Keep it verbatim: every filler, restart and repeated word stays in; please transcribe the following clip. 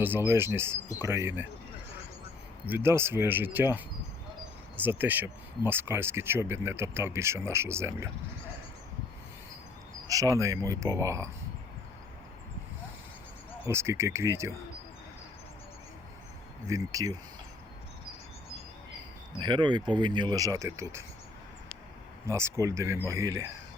Незалежність України. Віддав своє життя за те, щоб москальський чобіт не топтав більше нашу землю. Шана йому і повага. Оскільки квітів, вінків. Герої повинні лежати тут, на Аскольдовій могилі.